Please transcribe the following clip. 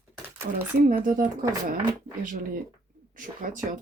Oraz inne dodatkowe, jeżeli szukacie.